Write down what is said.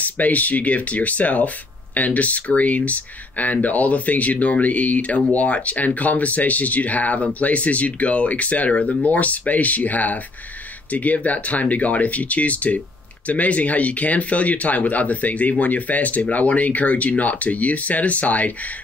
Space you give to yourself and to screens and all the things you'd normally eat and watch and conversations you'd have and places you'd go, etc., the more space you have to give that time to God if you choose to. It's amazing how you can fill your time with other things, even when you're fasting, but I want to encourage you not to. You set aside